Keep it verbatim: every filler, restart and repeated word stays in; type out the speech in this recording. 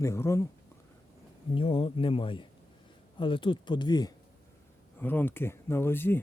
Грон в нього немає. Але тут по дві гронки на лозі.